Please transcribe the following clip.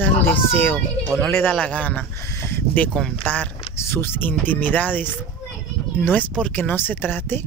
Da el deseo o no le da la gana de contar sus intimidades, no es porque no se trate.